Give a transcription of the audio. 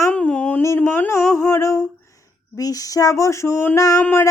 মুনির্মনোহর। বিশ্বাবসু নাম।